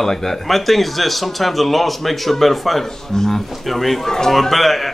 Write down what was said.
Like that. My thing is this: sometimes a loss makes you a better fighter. You know what I mean? Or a better.